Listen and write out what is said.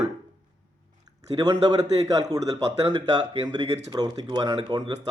തിരുവനന്തപുരത്തേക്കാൾ കൂടുതൽ പത്തനംതിട്ട കേന്ദ്രീകരിച്ച് പ്രവർത്തിക്കുവാനാണ് കോൺഗ്രസ്.